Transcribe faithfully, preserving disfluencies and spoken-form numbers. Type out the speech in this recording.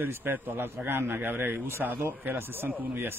Rispetto all'altra canna che avrei usato, che è la sessantuno I S.